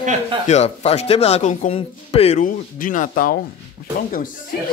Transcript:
Aqui, ó, faz tempo que eu não como um peru de Natal. Acho que tem uns 5